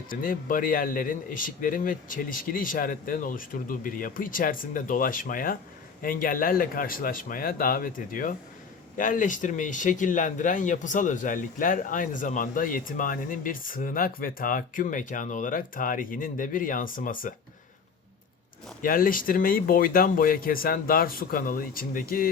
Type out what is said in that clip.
Bariyerlerin, eşiklerin ve çelişkili işaretlerin oluşturduğu bir yapı içerisinde dolaşmaya, engellerle karşılaşmaya davet ediyor. Yerleştirmeyi şekillendiren yapısal özellikler aynı zamanda yetimhanenin bir sığınak ve tahakküm mekanı olarak tarihinin de bir yansıması. Yerleştirmeyi boydan boya kesen dar su kanalı içindeki